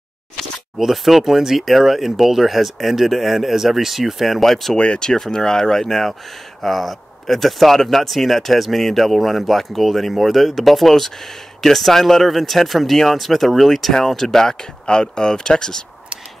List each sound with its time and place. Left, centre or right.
0.4 s speech: centre
4.7 s speech: left
6.6 s speech: centre
12.9 s speech: centre
13.2 s speech: centre; by 15.8 s left